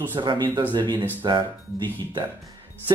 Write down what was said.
Tus herramientas de bienestar digital.